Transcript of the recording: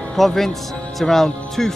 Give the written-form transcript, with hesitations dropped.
Province. It's around 2